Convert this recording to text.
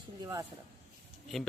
వాసన. ఏం?